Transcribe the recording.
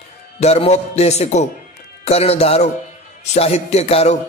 ધર્મોપદેશકો, કર્ણધારો, સાહિત્યકારો.